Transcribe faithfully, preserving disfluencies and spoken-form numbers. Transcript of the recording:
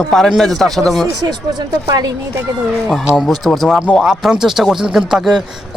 পারেন না যে তার সাথে আমি- শেষ পর্যন্ত পারিনি তাকে ধরে। হ্যাঁ, বুঝতে পারছি। আপনি আপ্রাণ চেষ্টা করছেন, কিন্তু তাকে।